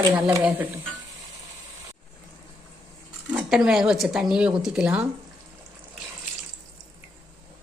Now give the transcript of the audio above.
நல்லா வேகட்டும். மட்டன் வேக வச்ச தண்ணியே ஊற்றிக்கலாம்.